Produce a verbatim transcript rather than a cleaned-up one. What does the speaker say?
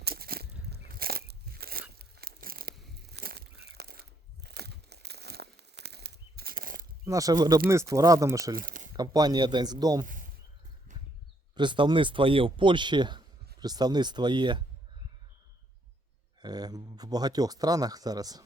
Наше виробництво Радомишль, компанія Денськдом. Представництво є в Польщі, представництво є е, в багатьох странах зараз.